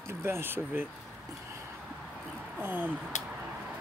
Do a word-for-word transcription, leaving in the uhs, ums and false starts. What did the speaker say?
The best of it. Um.